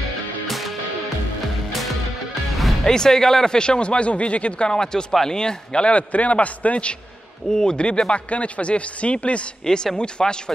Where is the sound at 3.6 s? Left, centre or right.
Left.